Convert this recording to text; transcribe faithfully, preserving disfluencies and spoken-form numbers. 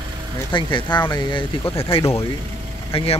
Đấy, thanh thể thao này thì có thể thay đổi anh em.